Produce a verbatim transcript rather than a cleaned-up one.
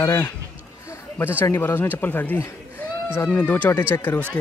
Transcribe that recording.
आ रहा है बच्चा चढ़ नहीं पा रहा, उसने चप्पल फेंक दी। इस आदमी ने दो चाटे चेक करे उसके।